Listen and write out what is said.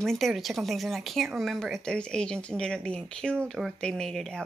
Went there to check on things, and I can't remember if those agents ended up being killed or if they made it out.